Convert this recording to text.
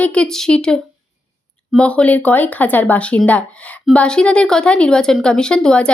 ছিট মহলের কয়েক হাজার বাসিন্দাদের কথা, নির্বাচন কমিশন 2000।